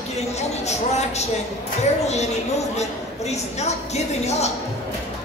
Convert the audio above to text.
Getting any traction, barely any movement, but he's not giving up.